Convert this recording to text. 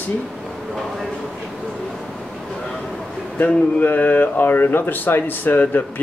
See? Then our another side is the